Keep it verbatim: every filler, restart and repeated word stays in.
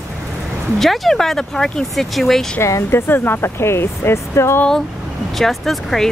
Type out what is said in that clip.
Judging by the parking situation, this is not the case. It's still just as crazy.